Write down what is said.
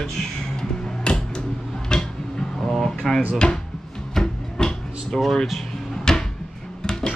All kinds of storage.